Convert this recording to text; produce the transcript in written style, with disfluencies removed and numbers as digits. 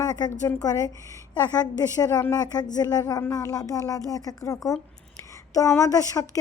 এক একজন করে, এক এক দেশের রান্না, এক এক জেলার রান্না আলাদা আলাদা, এক এক রকম। তো আমাদের সাতক্ষীরা।